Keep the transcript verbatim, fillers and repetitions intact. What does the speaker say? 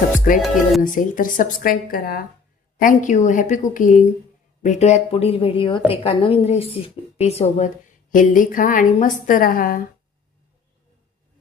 Subscribe केलं नसेल तर सबस्क्राईब करा. Thank you. Happy cooking. भेटूयात पुढील व्हिडिओत एका नवीन रेसिपीसोबत. हेल्दी खा आणि मस्त रहा.